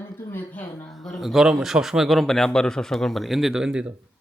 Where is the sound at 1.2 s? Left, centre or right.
Centre.